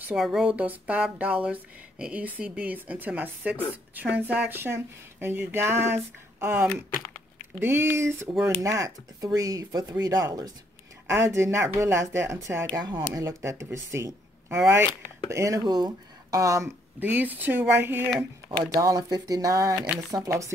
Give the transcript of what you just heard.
So I rolled those $5 in ECBs into my sixth transaction. And you guys, these were not 3 for $3. I did not realize that until I got home and looked at the receipt. All right. But anywho, these two right here are $1.59, and the sunflower seed.